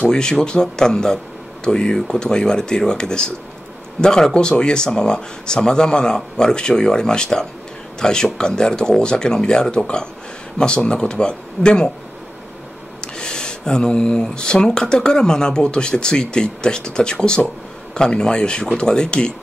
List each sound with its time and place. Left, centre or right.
0.1 s speech: centre
13.0 s speech: centre